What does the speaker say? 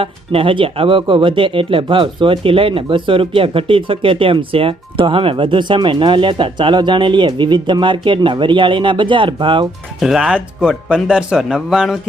ને હજી આવકો વધે એટલે ભાવ 100થી લઈને 200 રૂપિયા ઘટી શકે તેમ છે. તો હવે વધુ સમય ન લેતા ચાલો જાણી લઈએ વિવિધ માર્કેટના વરિયાળીના બજાર ભાવ. રાજકોટ 1599થી.